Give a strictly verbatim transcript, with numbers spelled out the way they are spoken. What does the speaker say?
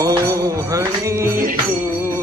मोहनी.